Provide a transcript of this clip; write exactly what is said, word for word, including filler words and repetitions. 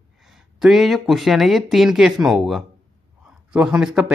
तो ये जो क्वेश्चन है ये तीन केस में होगा। तो हम इसका।